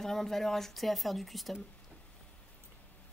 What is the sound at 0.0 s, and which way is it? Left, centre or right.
Speech, centre.